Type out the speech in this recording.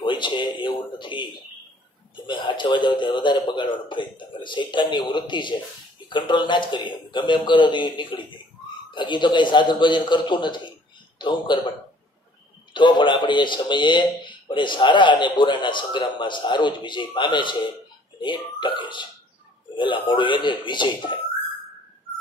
હોય છે એવું નથી. તમે હાચવા જાઓ ત્યારે વધારે બગાડવાનો પ્રયત્ન કરે. શૈતાનની વૃત્તિ છે, એ કંટ્રોલ ના જ કરી શકે. ગમે એમ કરો તો એ નીકળી જાય, કારણ કે એ તો કઈ સાધન ભજન કરતું નથી, તો હું કર. પણ તો પણ આપણે એ સમયે પણ એ સારા અને બુરાના સંગ્રામમાં સારું જ વિજય પામે છે અને એ ટકે છે. વહેલા મોડું એને વિજય થાય.